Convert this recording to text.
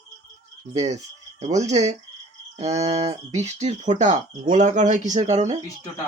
বেশ, বলছে বৃষ্টির ফোঁটা গোলাকার হয় কিসের কারণে? পৃষ্ঠটান।